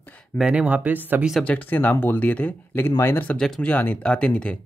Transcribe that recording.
मैंने वहाँ पे सभी सब्जेक्ट्स के नाम बोल दिए थे, लेकिन माइनर सब्जेक्ट्स मुझे आते नहीं थे।